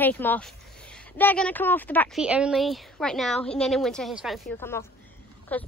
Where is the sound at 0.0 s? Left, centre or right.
Centre.